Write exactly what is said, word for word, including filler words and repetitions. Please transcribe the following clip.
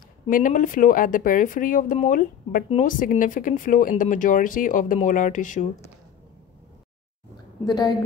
Minimal flow at the periphery of the mole, but no significant flow in the majority of the molar tissue. The